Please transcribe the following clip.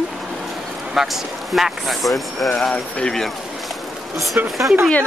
Max. Max. I'm Fabian. Fabian.